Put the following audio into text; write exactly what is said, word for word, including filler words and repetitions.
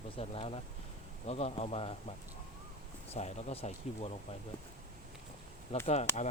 เปอร์เซ็นต์แล้วนะ แล้วก็เอามาหมัก ใส่แล้วก็ใส่ขี้วัวลงไปด้วย แล้วก็